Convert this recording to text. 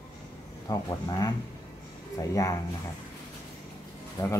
ท่อขวดน้ำ สายยางนะครับ แล้วก็